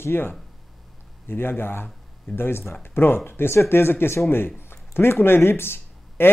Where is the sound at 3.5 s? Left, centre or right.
Left.